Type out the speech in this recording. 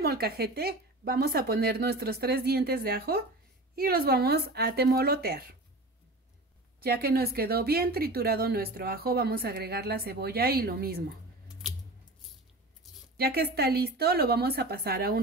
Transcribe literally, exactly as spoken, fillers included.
Molcajete vamos a poner nuestros tres dientes de ajo y los vamos a temolotear. Ya que nos quedó bien triturado nuestro ajo, vamos a agregar la cebolla y lo mismo. Ya que está listo, lo vamos a pasar a un